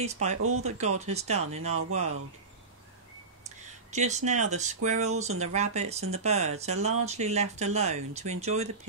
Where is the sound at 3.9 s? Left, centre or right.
Centre.